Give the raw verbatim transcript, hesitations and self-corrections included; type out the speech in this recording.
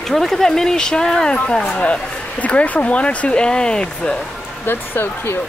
Look at that mini chef. It's great for one or two eggs. That's so cute.